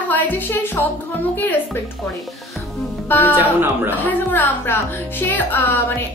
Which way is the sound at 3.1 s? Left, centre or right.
Left.